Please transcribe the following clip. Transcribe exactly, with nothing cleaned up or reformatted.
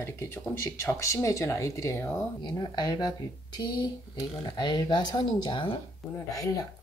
이렇게 조금씩 적심해준 아이들이에요. 얘는 알바 뷰티, 네, 이거는 알바 선인장, 이거는 라일락.